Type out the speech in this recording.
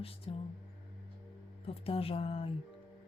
Powtarzaj.